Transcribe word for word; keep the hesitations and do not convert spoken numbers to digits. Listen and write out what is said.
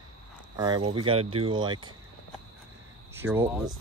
All right, well, we gotta do like, here, we'll,